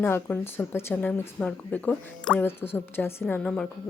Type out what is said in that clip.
ಹಾಕೊಂಡು ಸ್ವಲ್ಪ ಚೆನ್ನಾಗಿ ಮಿಕ್ಸ್ ಮಾಡ್ಕೋಬೇಕು. ಇವತ್ತು ಸ್ವಲ್ಪ ಜಾಸ್ತಿನೇ ಅನ್ನ ಮಾಡ್ಕೋಬೇಕು.